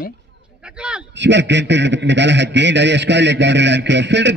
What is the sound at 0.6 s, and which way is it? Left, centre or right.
Speech, centre.